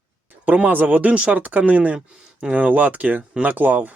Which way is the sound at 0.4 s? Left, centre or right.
Right.